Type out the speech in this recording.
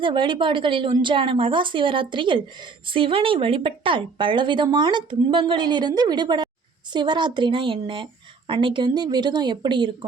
வழிபாடுகளில் ஒன்றான மகா சிவராத்திரியில் சிவனை வழிபட்டால் பலவிதமான துன்பங்களிலிருந்து விடுபட. சிவராத்திரினா என்ன? அன்னைக்கு விரதம் எப்படி இருக்கும்?